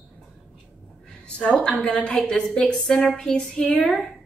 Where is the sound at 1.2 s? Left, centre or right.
Centre.